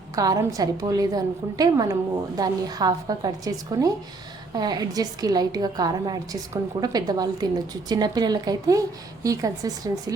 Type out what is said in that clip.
కారం సరిపోలేదు అనుకుంటే మనము దాన్ని హాఫ్గా కట్ చేసుకొని ఎడ్జెస్కి లైట్గా కారం యాడ్ చేసుకొని కూడా పెద్దవాళ్ళు తినొచ్చు. చిన్నపిల్లలకైతే ఈ కన్సిస్టెన్సీలో.